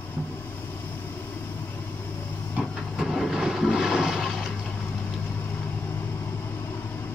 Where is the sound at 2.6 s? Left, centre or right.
Centre.